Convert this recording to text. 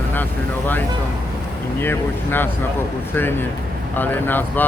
Nas winowajcom i nie wódź nas na pokuszenie, ale nas zbaw.